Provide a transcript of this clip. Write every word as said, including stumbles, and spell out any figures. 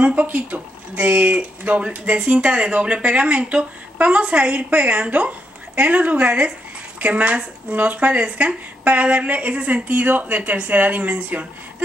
Un poquito de, doble, de cinta de doble pegamento vamos a ir pegando en los lugares que más nos parezcan para darle ese sentido de tercera dimensión.